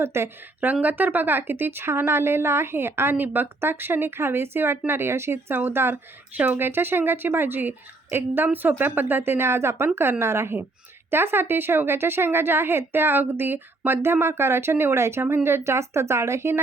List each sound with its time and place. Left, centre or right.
0.0 s a woman's voice: right
0.6 s speech: right
6.3 s speech: right
6.6 s speech: right
8.1 s a woman's voice: right
8.8 s a woman's voice: right
11.1 s speech: right